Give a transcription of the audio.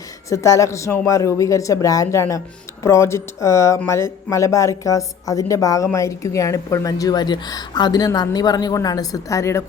സിത്താര കൃഷ്ണകുമാർ രൂപീകരിച്ച ബ്രാൻഡാണ് പ്രോജക്റ്റ് മലബാറിക്കാസ്. അതിന്റെ ഭാഗമായിരിക്കുകയാണ് ഇപ്പോൾ മഞ്ജു വാര്യർ. അതിന് നന്ദി പറഞ്ഞുകൊണ്ടാണ് സിത്താരയുടെ.